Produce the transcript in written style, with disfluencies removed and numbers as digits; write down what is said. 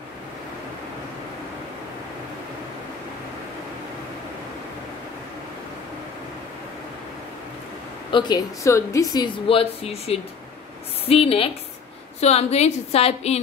Okay, so this is what you should see next. So I'm going to type in